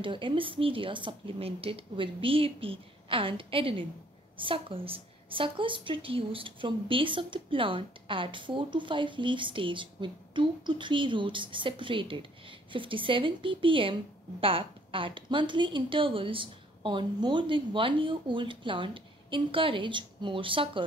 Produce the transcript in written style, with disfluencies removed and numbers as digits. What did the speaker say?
MS media supplemented with BAP and adenine. Suckers. Suckers produced from base of the plant at 4 to 5 leaf stage with 2 to 3 roots separated. 57 ppm BAP at monthly intervals on more than 1 year old plant encourage more suckers.